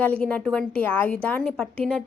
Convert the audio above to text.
కలిగినటువంటి ఆయుధాన్ని పట్టినట్టు.